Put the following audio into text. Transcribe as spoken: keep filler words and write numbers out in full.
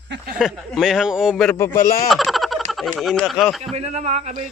May hangover pa pala. Ay, ina ko. Kami na naman kami.